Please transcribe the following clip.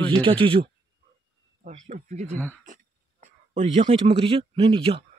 ये क्या चीज हो? और यह कहीं चमक रही है? नहीं नहीं, या।